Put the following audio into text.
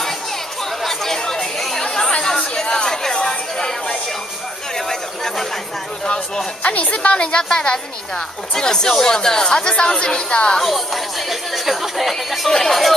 啊，你是帮人家带的还是你的？这个是我的。啊，这双是你的。